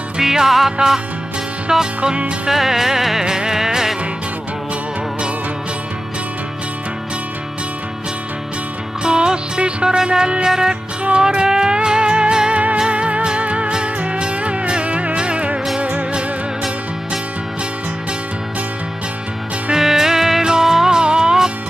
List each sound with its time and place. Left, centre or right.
0.2 s music: centre
0.7 s music: right
9.0 s music: right
11.4 s music: centre
11.7 s music: right
15.8 s music: right
19.8 s music: centre
21.0 s music: right